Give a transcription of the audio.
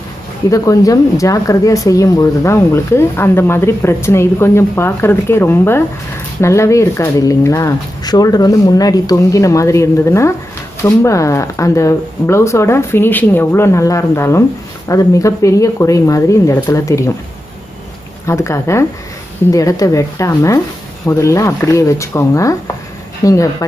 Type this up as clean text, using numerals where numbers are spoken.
இதை கொஞ்சம் ஜாக்கிரதையாக செய்யும் பொழுது தான் உங்களுக்கு அந்த மாதிரி பிரச்சனை. இது கொஞ்சம் பார்க்குறதுக்கே ரொம்ப நல்லாவே இருக்காது இல்லைங்களா? ஷோல்டர் வந்து முன்னாடி தொங்கின மாதிரி இருந்ததுன்னா ரொம்ப அந்த ப்ளவுஸோட ஃபினிஷிங் எவ்வளோ நல்லா இருந்தாலும் அது மிகப்பெரிய குறை மாதிரி இந்த இடத்துல தெரியும். அதுக்காக இந்த இடத்த வெட்டாமல் முதல்ல அப்படியே வச்சுக்கோங்க. நீங்கள்.